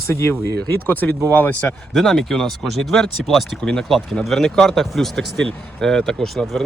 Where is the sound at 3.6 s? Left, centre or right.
Centre.